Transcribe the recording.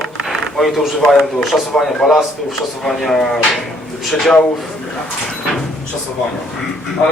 Oni to używają do szasowania balastów, szasowania przedziałów, szasowania.